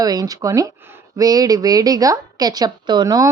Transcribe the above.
వేయించుకొని వేడి వేడిగా కెచప్తోనో.